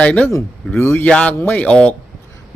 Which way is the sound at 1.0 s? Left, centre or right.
Centre.